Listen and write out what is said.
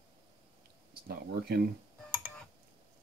It's not working.